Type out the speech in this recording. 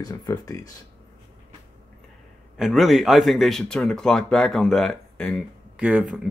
And 50s. And really, I think they should turn the clock back on that and give